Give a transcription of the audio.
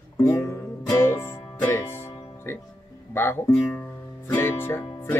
1, 2, 3, ¿sí? Bajo, flecha, flecha.